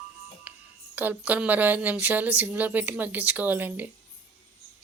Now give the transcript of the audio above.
కలుపుకొని మరో 5 నిమిషాలు సిమ్లో పెట్టి మగ్గించుకోవాలండి.